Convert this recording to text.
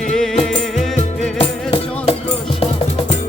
চন্দ্র।